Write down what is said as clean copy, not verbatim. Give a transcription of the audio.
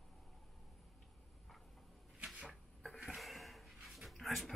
That's